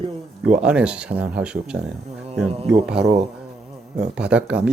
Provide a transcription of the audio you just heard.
요 안에서 찬양을 할 수 없잖아요. 요 바로 바닷가.